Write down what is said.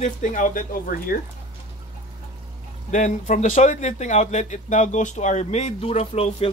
Lifting outlet over here. Then from the solid lifting outlet, it now goes to our made Duraflow filter.